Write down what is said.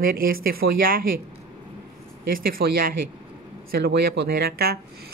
Este follaje se lo voy a poner acá.